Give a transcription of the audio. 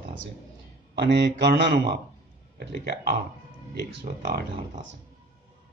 થશે અને કર્ણનું માપ એટલે કે આ x વત્તા 18 થશે.